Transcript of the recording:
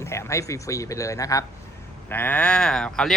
แถมให้ฟรีๆไปเลยนะครับ นะเขาเรียก